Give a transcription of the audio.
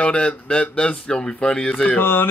That's gonna be funny as hell.